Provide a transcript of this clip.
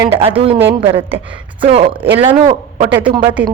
And ಅದು ಇನ್ನೇನು ಬರುತ್ತೆ. ಸೊ ಎಲ್ಲನೂ ಹೊಟ್ಟೆ ತುಂಬ ತಿಂದು.